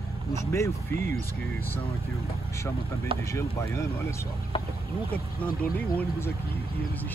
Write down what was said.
Os meio-fios, que são aqui, chamam também de gelo baiano, olha só. Nunca andou nem ônibus aqui e eles